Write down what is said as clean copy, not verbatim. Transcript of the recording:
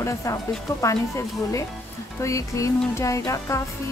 थोड़ा सा आप इसको पानी से धो लें तो ये क्लीन हो जाएगा। काफ़ी।